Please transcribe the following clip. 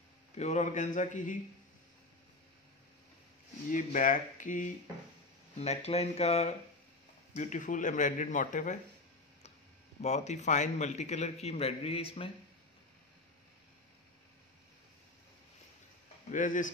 Pure organza की ही। ये back की नेकलाइन का beautiful embroidered motif है, बहुत ही fine multi colour की एम्ब्रॉयडरी है इसमें। वेयरएज़।